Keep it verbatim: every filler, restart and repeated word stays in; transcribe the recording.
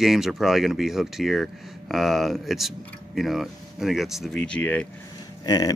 Games are probably gonna be hooked here. Uh, it's, you know, I think that's the V G A. And